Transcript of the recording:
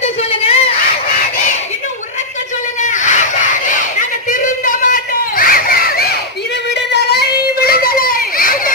சொல்லுங்க, இன்னும் உரக்க சொல்லுங்க. நாங்க திருந்த மாட்டோம். இது விடுதலை, விடுதலை.